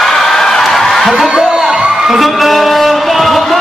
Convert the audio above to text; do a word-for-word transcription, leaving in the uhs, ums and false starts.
감사합니다. 감사합니다.